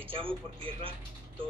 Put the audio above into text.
Echamos por tierra.